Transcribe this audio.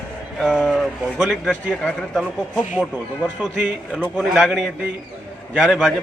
ભૌગોલિક દ્રષ્ટિએ કાંકરેજ તાલુકો ખૂબ મોટો હતો. વર્ષોથી લોકોની લાગણી હતી. જ્યારે ભાજપ